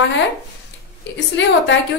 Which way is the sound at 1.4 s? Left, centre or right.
Left.